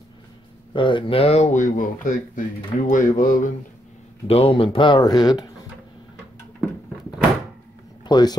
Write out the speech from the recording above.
All right, now we will take the NuWave oven, dome, and power head, place